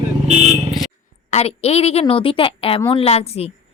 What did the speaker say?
আর এইদিকে নদীটা এমন লাগছে।